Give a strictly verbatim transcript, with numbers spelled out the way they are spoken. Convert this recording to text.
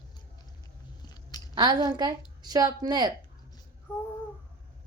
अजून काय? शॉर्पनर. हो.